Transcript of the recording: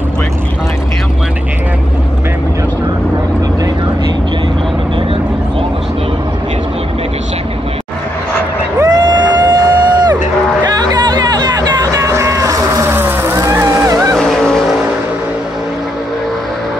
Quick behind Hamlin and the man we just heard from, the Dinger, AJ Allmendinger. Wallace, though, is going to make a second lane. Woo! Go, go, go, go, go, go, go!